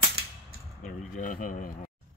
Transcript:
There we go.